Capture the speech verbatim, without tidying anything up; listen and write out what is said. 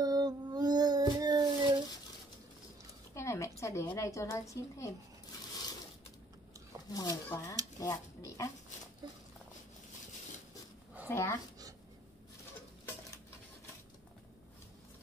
Cái này mẹ sẽ để ở đây cho nó chín thêm. Mười quá, đẹp đẽ. Rẻ.